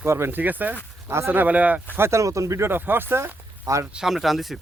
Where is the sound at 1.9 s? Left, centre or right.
Right.